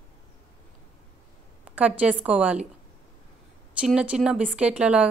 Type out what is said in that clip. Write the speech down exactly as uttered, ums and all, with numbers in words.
Cut చేసుకోవాలి. చిన్న చిన్న బిస్కెట్లలాగా.